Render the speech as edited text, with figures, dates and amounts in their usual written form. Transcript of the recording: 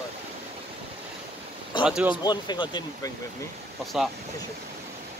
I do There's one thing I didn't bring with me. What's that? Tissue.